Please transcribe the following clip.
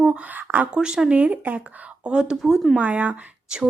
আকর্ষণের এক অদ্ভুত মায়া।